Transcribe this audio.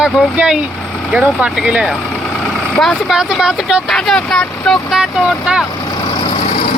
کھوب گیا سی، جڑوں پٹ کے لیا۔ بس، بس، بس، ٹوکا، ٹوکا، ٹوکا توڑتا۔